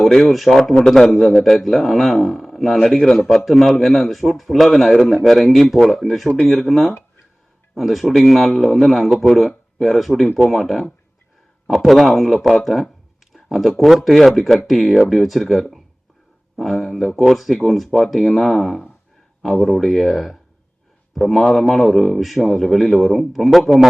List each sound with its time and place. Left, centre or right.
0.0 s speech: centre